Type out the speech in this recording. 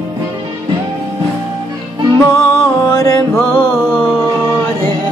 More, more.